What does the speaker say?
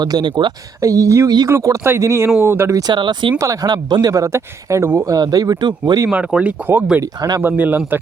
ಮೊದಲೇ ಕೂಡ ಈಗಲೂ ಕೊಡ್ತಾ ಇದ್ದೀನಿ, ಏನು ದೊಡ್ಡ ವಿಚಾರ ಅಲ್ಲ, ಸಿಂಪಲಾಗಿ ಹಣ ಬಂದೇ ಬರುತ್ತೆ. ಆ್ಯಂಡ್ ದಯವಿಟ್ಟು ವರಿ ಮಾಡ್ಕೊಳ್ಳಿಕ್ಕೆ ಹೋಗಬೇಡಿ ಹಣ ಬಂದಿಲ್ಲ ಅಂತ.